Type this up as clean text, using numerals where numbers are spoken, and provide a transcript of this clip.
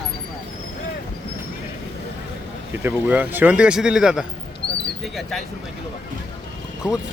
इथे बघूया, शेवंती कशी दिली दादा? 40 रुपये किलो. खूप.